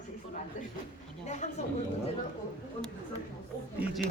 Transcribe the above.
띠지.